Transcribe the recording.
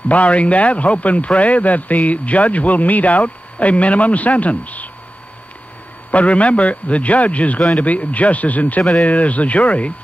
Barring that, hope and pray that the judge will mete out a minimum sentence. But remember, the judge is going to be just as intimidated as the jury.